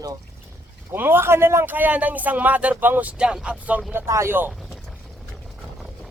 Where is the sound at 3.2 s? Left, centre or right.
Centre.